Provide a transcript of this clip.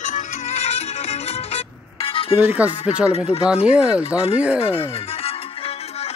Cu dedicație specială pentru Daniel, Daniel!